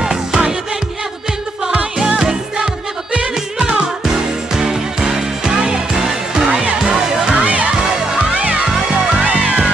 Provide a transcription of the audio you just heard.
Higher than you ever been before. Higher. Places that have never been explored. Higher, higher, higher, higher, higher.